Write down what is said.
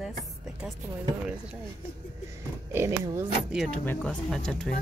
Yes, the customer is always right. Anyways, hiyo tumekosa, wacha tuende.